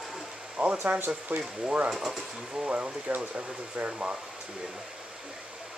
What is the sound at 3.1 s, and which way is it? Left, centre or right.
Speech, right.